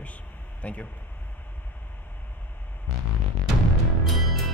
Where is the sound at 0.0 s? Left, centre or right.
Left.